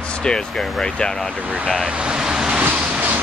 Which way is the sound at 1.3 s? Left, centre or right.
Right.